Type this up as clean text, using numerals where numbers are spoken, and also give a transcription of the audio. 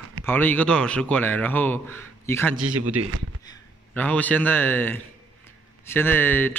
跑了1个多小时过来，然后一看机器不对，然后现在。